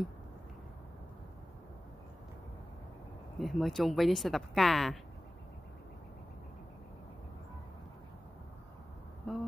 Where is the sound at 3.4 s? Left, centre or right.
Centre.